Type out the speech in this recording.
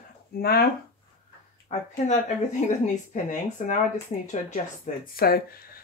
Now I've pinned out everything that needs pinning, so now I just need to adjust it. So